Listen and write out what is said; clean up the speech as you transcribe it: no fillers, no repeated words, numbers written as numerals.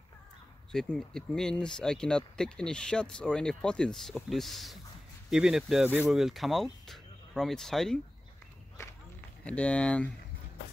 So it means I cannot take any shots or any footage of this, even if the beaver will come out from its hiding. And then.